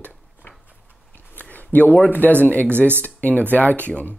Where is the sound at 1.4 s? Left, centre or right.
Left.